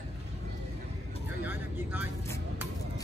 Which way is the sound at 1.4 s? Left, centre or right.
Centre.